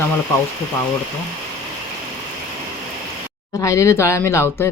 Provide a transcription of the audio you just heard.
आम्हाला पाऊस खूप आवडतो. राहिलेले जाळे आम्ही लावतोय.